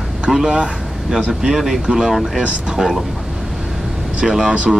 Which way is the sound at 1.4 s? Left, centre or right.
Centre.